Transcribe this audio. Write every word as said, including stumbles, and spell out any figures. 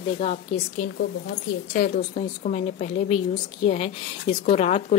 देगा आपकी स्किन को। बहुत ही अच्छा है दोस्तों, इसको मैंने पहले भी यूज़ किया है। इसको रात को।